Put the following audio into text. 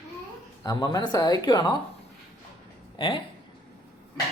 അമ്മമ്മേനെ സഹായിക്കുവാണോ? ഏ?